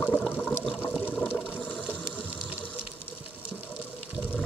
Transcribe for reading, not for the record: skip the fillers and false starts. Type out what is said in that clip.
(no speech)